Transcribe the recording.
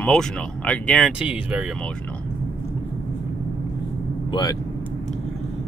Emotional. I guarantee he's very emotional. But